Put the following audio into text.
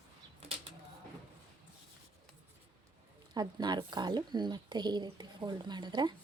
16 ಕಾಲು. ಮತ್ತು ಈ ರೀತಿ ಫೋಲ್ಡ್ ಮಾಡಿದ್ರೆ.